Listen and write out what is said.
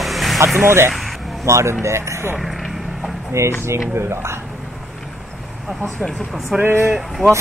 初詣もあるんで、明治神宮が。あ、確かに、そっか、それ終わっ